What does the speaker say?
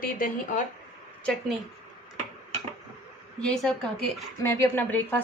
दही और चटनी, यही सब खा के मैं भी अपना ब्रेकफास्ट।